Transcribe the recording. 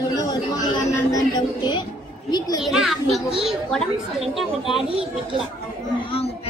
வருவாங்களான்னு தான் டவுட்டு. வீட்டில் ஏன்னா அபிக்கு உடம்பு சரியில்லைன்ட்டு அவங்க டாடி விடல. அவங்க.